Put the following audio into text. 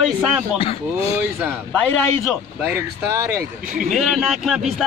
ओइ साँप। ओइ साँप। बाहिर आइज। बाहिर बिस्तारै आइज। मेरो नाकमा बिस्तारै।